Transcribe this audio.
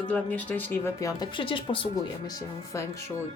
Dla mnie szczęśliwy piątek. Przecież posługujemy się feng shui.